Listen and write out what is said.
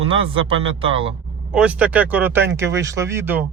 У нас запам'ятало. Ось таке коротеньке вийшло відео.